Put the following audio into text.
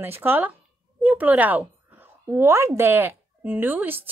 Na escola? E o plural? Were there new